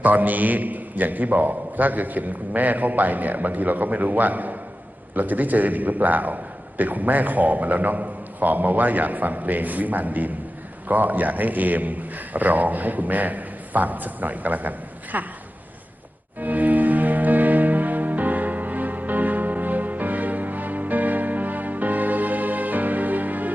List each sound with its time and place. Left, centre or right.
0.0 s a man's voice: right
16.4 s music: right